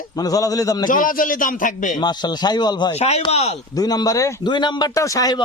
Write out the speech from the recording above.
মানে জলাজলি দাম নাকি? জলাজলি দাম থাকবে। মাশাআল্লাহ, শাহিওয়াল ভাই। শাহিওয়াল। দুই নম্বরে? দুই নাম্বারটাও শাহিওয়াল।